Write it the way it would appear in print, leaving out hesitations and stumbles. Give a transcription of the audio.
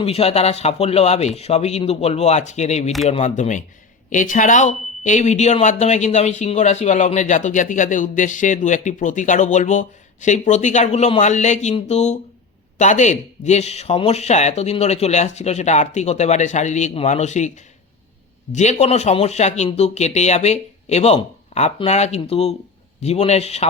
বিষয়ে তারা সাফল্য পাবে, সবই কিন্তু বলবো আজকের এই ভিডিওর মাধ্যমে। এছাড়াও এই ভিডিওর মাধ্যমে কিন্তু আমি সিংহ রাশি বা লগ্নের জাতক জাতিকাদের উদ্দেশ্যে দু একটি প্রতিকারও বলবো। সেই প্রতিকারগুলো মানলে কিন্তু তাদের যে সমস্যা এতদিন ধরে চলে আসছিল, সেটা আর্থিক হতে পারে, শারীরিক, মানসিক, যে কোনো সমস্যা কিন্তু কেটে যাবে এবং আপনারা কিন্তু জীবনের।